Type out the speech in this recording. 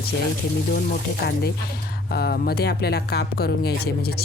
आहे. इथे मी दोन मोठे कांदे मध्ये आपल्याला काप करून घ्यायचे, म्हणजे.